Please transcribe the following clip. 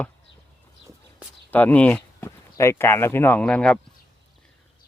ตอนนี้ ได้การแล้วพี่น้องนั่นครับ